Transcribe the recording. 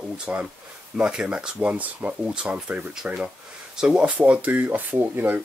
All-time Nike Air Max 1s, my all-time favourite trainer. So what I thought I'd do, I thought, you know,